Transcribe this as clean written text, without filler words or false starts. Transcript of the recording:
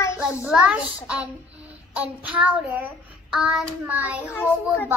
Like blush and powder on my whole body.